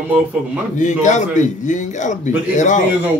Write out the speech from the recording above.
Motherfucking money. You ain't gotta be. You ain't gotta be. But it depends on.